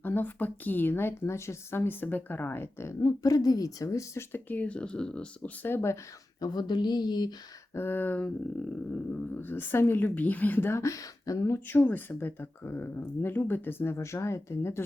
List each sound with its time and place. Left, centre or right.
0.0 s a woman's voice: left
3.0 s speech: left
4.3 s speech: left
5.6 s speech: left
6.4 s speech: left
7.8 s a woman's voice: left
9.4 s a woman's voice: left
10.8 s speech: left
11.8 s a woman's voice: left